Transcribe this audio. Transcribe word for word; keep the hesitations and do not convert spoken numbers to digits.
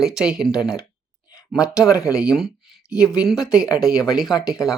செய்கின்றனர். மற்றவர்களையும் இவ்வின்பத்தை அடைய வழிகாட்டிகளாக.